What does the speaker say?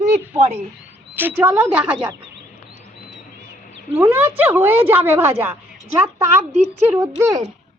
Minute পরে তো চলো দেখা যাক, মনে হচ্ছে হয়ে যাবে ভাজা, যা তাপ দিচ্ছে রোদ্রের।